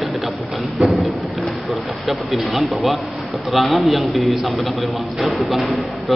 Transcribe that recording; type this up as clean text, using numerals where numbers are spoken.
Dikabulkan dengan KPK pertimbangan bahwa keterangan yang disampaikan oleh Irwansyah bukan.